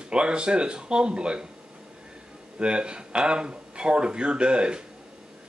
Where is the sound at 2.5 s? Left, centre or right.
Right.